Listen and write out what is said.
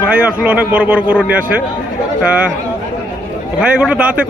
ভাই আসলে অনেক বড় বড় গরু নিয়ে আসে। ভাই এগুলো দাঁতে?